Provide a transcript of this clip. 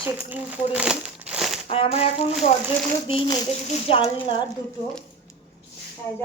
Checking করে নিই। আর আমার এখন দরজাগুলো দিইনি, এটা শুধু জানলা দুটো। হ্যাঁ।